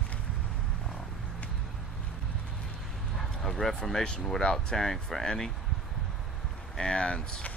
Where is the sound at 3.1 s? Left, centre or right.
Centre.